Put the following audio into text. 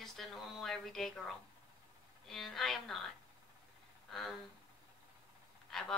Just a normal everyday girl, and I am not. I've